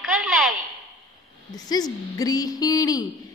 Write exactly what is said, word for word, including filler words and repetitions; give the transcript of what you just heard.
कर लाई। This is Grihini.